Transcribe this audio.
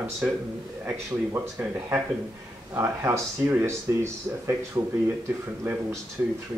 Uncertain actually what's going to happen, how serious these effects will be at different levels, 2, 3.